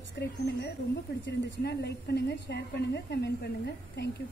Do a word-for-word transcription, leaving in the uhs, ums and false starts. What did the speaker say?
Subscribe பண்ணுங்கள். ரொம்ப பிடிச்சிருந்துச்சுன்னா லைக் பண்ணுங்கள், ஷேர் பண்ணுங்கள், கமெண்ட் பண்ணுங்கள். Thank you.